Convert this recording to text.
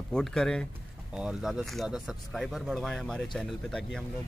Support करें और ज़्यादा से ज़्यादा सब्सक्राइबर बढ़वाएं हमारे चैनल पे, ताकि हम लोग।